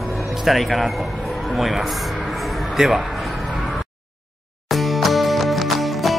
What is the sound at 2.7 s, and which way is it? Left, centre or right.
Speech, centre.